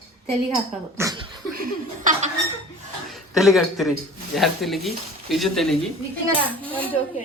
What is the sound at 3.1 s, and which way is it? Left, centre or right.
Speech, centre.